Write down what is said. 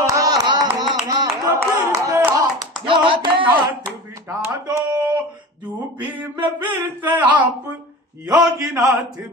UP में फिर से आप योगीनाथ बिठा दो, यूपी में फिर से आप योगीनाथ।